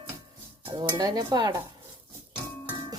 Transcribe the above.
അതുകൊണ്ട് തന്നെ പാടാ.